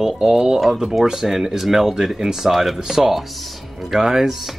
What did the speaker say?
All of the Boursin is melded inside of the sauce. And guys,